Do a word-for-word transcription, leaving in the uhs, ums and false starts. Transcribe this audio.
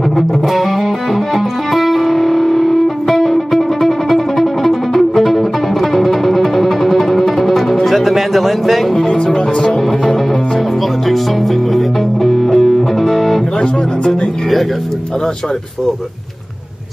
Is that the mandolin thing? You need to write a song with that. I've got to do something with it. Can I try that technique? Yeah, go for it. I know I tried it before, but.